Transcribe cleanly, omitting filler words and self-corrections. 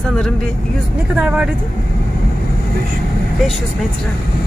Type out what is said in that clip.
Sanırım bir 100, ne kadar var dedin? 500 metre.